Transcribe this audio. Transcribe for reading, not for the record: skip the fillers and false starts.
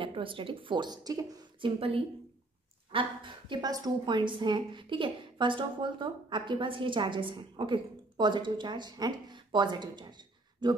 Electrostatic force. ठीक है, simply आपके पास 2 पॉइंट्स हैं। ठीक है, first of all तो आपके पास ये चार्जेस हैं, okay, positive charge and positive charge. जो